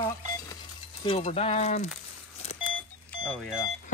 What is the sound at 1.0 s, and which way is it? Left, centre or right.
Vehicle, centre.